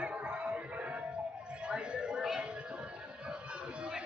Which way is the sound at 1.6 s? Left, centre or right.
Right.